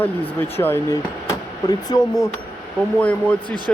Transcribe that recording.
Звичайний. При цьому, по-моєму, оці ще.